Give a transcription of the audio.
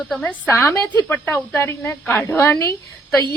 તમે સામેથી પટ્ટા ઉતારીને કાઢવાની તૈયાર.